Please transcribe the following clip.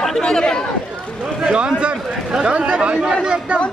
John sir. John sir.